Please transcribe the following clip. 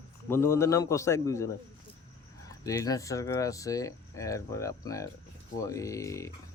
বন্ধু বান্ধবের নাম কস্তা এক দুইজনের। লিটন সরকার আছে, এরপরে আপনার এই।